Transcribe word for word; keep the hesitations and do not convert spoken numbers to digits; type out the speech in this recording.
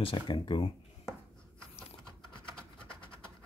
As I can go.